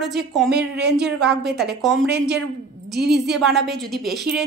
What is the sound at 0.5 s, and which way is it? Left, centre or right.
Speech, right.